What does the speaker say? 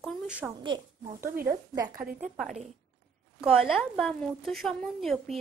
সহকর্মীর সঙ্গে মতবিরোধ দেখা দিতে পারে। গলা বা মূত্র সম্বন্ধীয়।